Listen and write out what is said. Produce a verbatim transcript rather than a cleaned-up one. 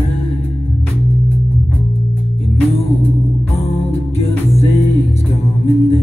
You know all the good things come in.